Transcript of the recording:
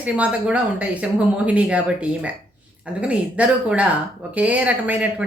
శ్రీమాతకు కూడా ఉంటాయి, శంభుమోహిని కాబట్టి ఈమె. అందుకని ఇద్దరూ కూడా ఒకే రకమైనటువంటి.